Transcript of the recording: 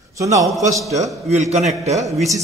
So now first we will connect VCC.